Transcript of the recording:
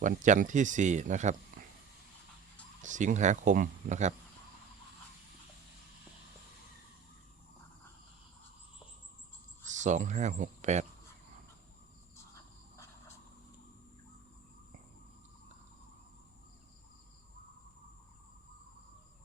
วันจันทร์ที่ 4 นะครับ สิงหาคมนะครับ 2568